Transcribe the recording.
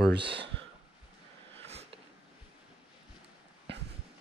Doors.